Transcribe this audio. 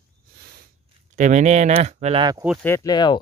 แต่ไม่แน่นะเวลาขุดเสร็จแล้ว